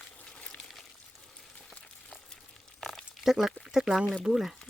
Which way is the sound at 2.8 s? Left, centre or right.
Centre.